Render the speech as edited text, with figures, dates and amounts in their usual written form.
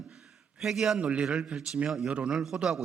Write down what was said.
회귀한 논리를 펼치며 여론을 호도하고.